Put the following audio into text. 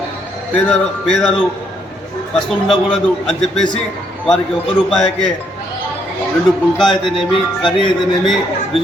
పేదలు పస్తులు ఉండకూడదు అని చెప్పేసి వారికి 1 రూపాయకే 2 పుల్కా అయితేనేమి, కర్రీ అయితేనేమి.